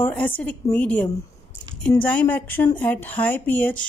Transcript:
Or acidic medium. Enzyme action at high pH.